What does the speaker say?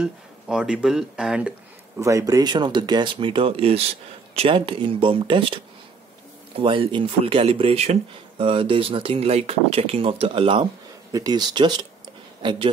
Audible and vibration of the gas meter is checked in bump test, while in full calibration there is nothing like checking of the alarm. It is just adjust.